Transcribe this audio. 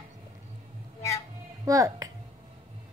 Yeah. Look.